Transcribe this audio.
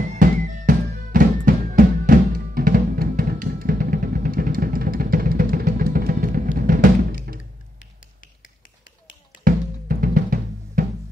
(no speech)